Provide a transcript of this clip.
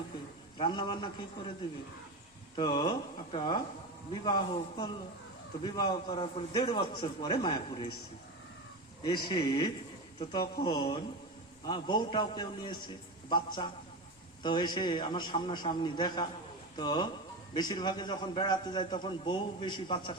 রান্না বান্না কে করে দেবে? তো একটা বিবাহ করলো। তো বিবাহ করার পরে 1.5 বছর পরে মায়াপুরে এসেছে। এসে তো তখন বউটাও কেউ নিয়ে এসছে, বাচ্চা। তো এসে আমার সামনাসামনি দেখা। তো বেশিরভাগে যখন বেড়াতে যায় তখন বউ বেশি বাচ্চা।